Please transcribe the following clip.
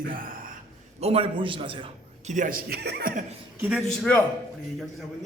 너무 많이 보여주지 마세요. 기대하시게. 기대해 주시고요. 우리 이경재 사부님.